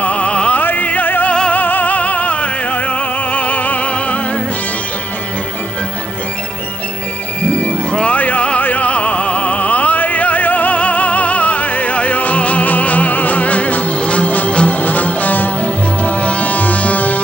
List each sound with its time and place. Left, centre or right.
0.0 s music: left
0.6 s music: left
7.4 s music: left
8.2 s opera: left
14.8 s music: left